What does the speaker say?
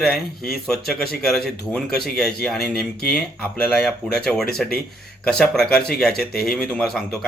आहे ही स्वच्छ कशी करायची, धुवून कशी घ्यायची आणि नेमकी आपल्याला या पुड्याच्या वडीसाठी कशा प्रकारची घ्यायची तेही मी तुम्हाला सांगतो.